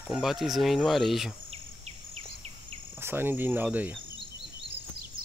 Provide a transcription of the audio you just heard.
Combatezinho aí no arejo. Passarinho de Naldo aí.